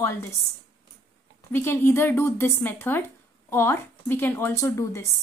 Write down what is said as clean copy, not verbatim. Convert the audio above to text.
All this. We can either do this method or we can also do this.